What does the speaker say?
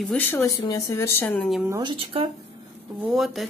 И вышилось у меня совершенно немножечко вот.